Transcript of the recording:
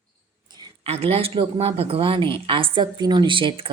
આગલા શ્લોકમાં ભગવાને આસક્તિનો નિષેધ.